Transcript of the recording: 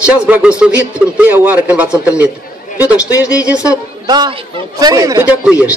Ce ați blagoslovit întâia oară când v-ați întâlnit? Liuda, și tu ești de aici din sat? Da, Țărinrea. Tu de-a cui ești?